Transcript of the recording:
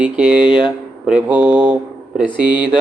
కార్తికేయ ప్రభో ప్రసీద.